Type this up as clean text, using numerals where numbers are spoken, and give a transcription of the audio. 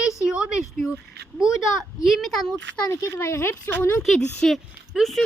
Besliyor, o besliyor. Burada 20 tane 30 tane kedi var ya, hepsi onun kedisi. Bir sürü.